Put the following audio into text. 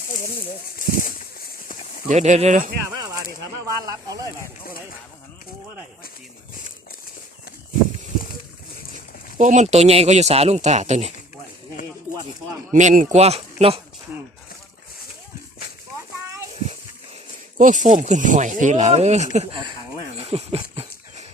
เดี๋ยวเดี๋ยวเดี๋ยว เนี่ยมาบาดนี่ครับ มาหว่านรับเอาเลยบาดนี่ ตัวไหนปูมาได้ โอ้ มันตัวใหญ่กว่าอยู่สาลุงตาตัวนี้ อ้วนไง อ้วนพร้อม แม่นกว่าเนาะ โอ้ย โฟมขึ้นหน่อยทีละ เออ เอาถังมานะ